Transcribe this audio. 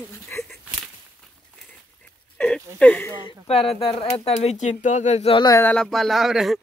Pero este Luis chistoso, solo le da la palabra.